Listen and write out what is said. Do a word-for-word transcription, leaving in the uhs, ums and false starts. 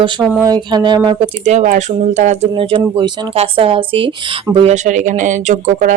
সময় এখানে আমার পতিদেব আর সুনুল তারা দুজন বইছেন কাছাকাছি বইয়াসার এখানে যজ্ঞ করা।